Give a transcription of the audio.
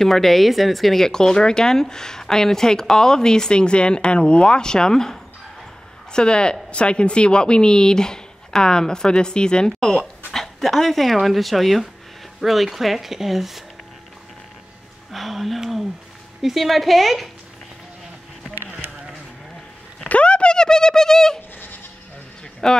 More days and it's going to get colder again. I'm going to take all of these things in and wash them so I can see what we need for this season. Oh, the other thing I wanted to show you really quick is, oh no, you see my pig? Come on, piggy, piggy, piggy. Oh,